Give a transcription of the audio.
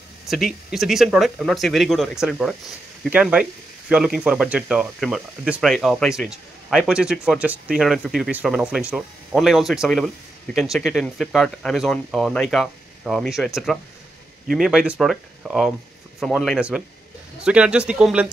It's a decent product. I will not say very good or excellent product. You can buy if you are looking for a budget trimmer at this price range. I purchased it for just 350 rupees from an offline store. Online also it's available. You can check it in Flipkart, Amazon, Nykaa, Meesho, etc. You may buy this product from online as well. So you can adjust the comb length.